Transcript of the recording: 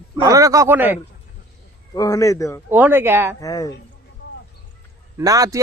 ভালো রে কখনে? ওখানেই তো। ওখানে কে? হ্যাঁ। না তুই।